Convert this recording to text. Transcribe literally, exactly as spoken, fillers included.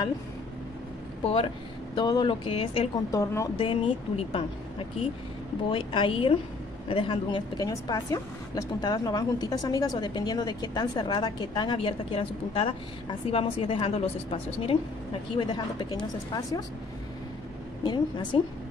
Por todo lo que es el contorno de mi tulipán. Aquí voy a ir dejando un pequeño espacio. Las puntadas no van juntitas, amigas, o dependiendo de qué tan cerrada, qué tan abierta quieran su puntada, así vamos a ir dejando los espacios. Miren, aquí voy dejando pequeños espacios. Miren, así.